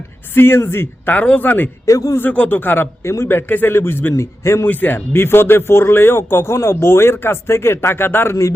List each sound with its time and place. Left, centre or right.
0.3 s speech: left
1.1 s speech: left
1.9 s a man's voice: left
2.3 s speech: left
3.0 s a man's voice: left
3.2 s speech: left
4.1 s a man's voice: left
4.6 s speech: left